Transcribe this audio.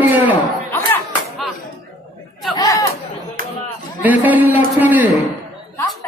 Netaji Lakshmane.